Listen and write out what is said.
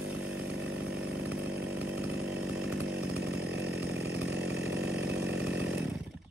(no speech)